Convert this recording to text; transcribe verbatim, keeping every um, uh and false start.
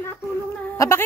Papakita.